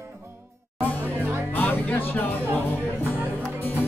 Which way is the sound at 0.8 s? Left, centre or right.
Left.